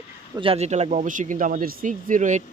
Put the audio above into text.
তো যার যেটা লাগবে অবশ্যই কিন্তু আমাদের 608।